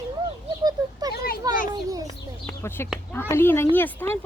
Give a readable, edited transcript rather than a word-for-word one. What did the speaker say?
Я буду перед вами їсти. Почекай. А, Аліна, ні, стань.